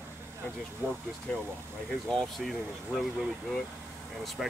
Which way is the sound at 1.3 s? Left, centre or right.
Centre.